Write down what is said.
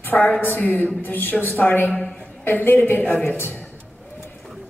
Prior to the show starting, a little bit of it.